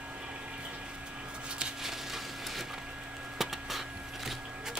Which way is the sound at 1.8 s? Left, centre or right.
Centre.